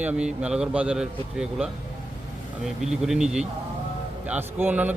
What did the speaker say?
আমি মেলাঘর বাজারের পত্রিকাগুলো আমি বিলি করি নিজেই। আজকেও অন্যান্য।